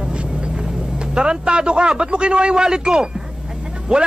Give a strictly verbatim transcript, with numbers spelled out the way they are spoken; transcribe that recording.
Tarantado ka! Ba't mo kinuha yung wallet ko? Wala.